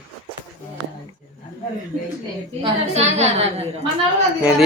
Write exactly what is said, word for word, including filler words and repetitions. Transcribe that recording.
నేను.